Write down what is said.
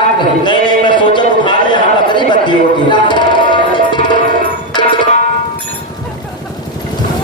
नहीं नहीं, मैं सोचा तुम्हारे यहाँ बकरी बंधी होती है।